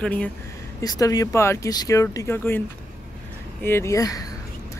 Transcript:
खड़ी हैं। इस तरफ ये पार्क की सिक्योरिटी का कोई एरिया है।